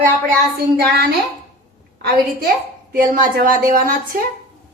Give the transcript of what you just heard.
હવે આપણે આ સિંગદાણાને આવી રીતે તેલમાં જવા દેવાના છે.